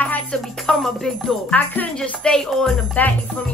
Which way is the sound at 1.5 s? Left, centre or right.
Left.